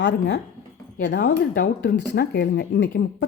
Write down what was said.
பாருங்கள், ஏதாவது டவுட் இருந்துச்சுன்னா கேளுங்க. இன்றைக்கி.